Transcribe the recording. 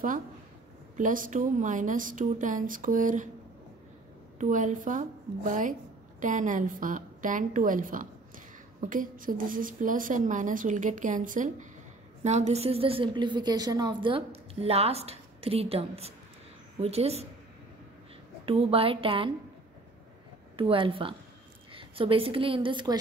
Plus 2 minus 2 tan square 2 alpha by tan alpha, tan 2 alpha. Okay, so this is plus and minus will get cancelled. Now this is the simplification of the last three terms, which is 2 by tan 2 alpha. So basically in this question